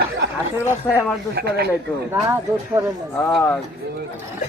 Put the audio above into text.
হাঁসের বাচ্চাই আমার দোষ করে নাই তো। না, দোষ করে না। হ্যাঁ।